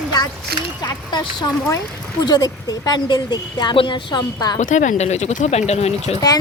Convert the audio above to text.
যাচ্ছি 4টার সময় পুজো দেখতে, প্যান্ডেল দেখতে, আমি আর শম্পা। কোথায় প্যান্ডেল হয়েছে? কোথাও প্যান্ডেল হয়নি। চল।